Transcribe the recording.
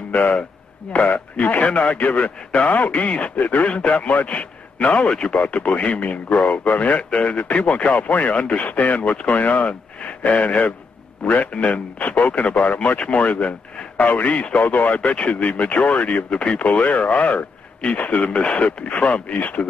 Pat. You cannot give it. Now, out east, there isn't that much knowledge about the Bohemian Grove. I mean, the people in California understand what's going on and have written and spoken about it much more than out east, although I bet you the majority of the people there are east of the Mississippi, from east of the